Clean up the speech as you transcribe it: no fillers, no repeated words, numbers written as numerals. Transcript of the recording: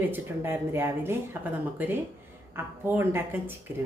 വെച്ചിട്ടുണ്ടായിരുന്നു രാവിലെ. അപ്പോൾ നമുക്കൊരു അപ്പം ഉണ്ടാക്കാൻ ചിക്കൻ.